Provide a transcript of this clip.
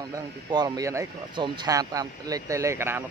ដឹងពីព័ត៌មានអីក៏សូម chat តាមលេខ Telegram។